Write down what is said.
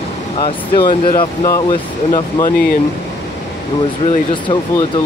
I still ended up not with enough money, and was really just hopeful that the